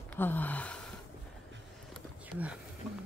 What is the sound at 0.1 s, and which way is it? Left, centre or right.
Gasp, centre.